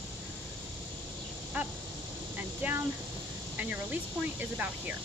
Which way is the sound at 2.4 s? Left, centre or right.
Right.